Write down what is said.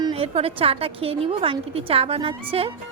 এরপরে চাটা খেয়ে নিব। বাঙ্কিতি চা বানাচ্ছে।